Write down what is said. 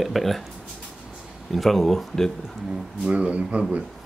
Back there. In front will go. Boleh lah, in front boleh.